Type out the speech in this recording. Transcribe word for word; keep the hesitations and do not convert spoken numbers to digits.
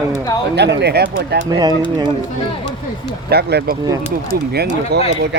จักแหละบ่จัก ไม่ยังไม่ยัง จักแหละบอกตุ้มตุ้มตุ้มเฮียงอยู่เขาก็บ่จัก.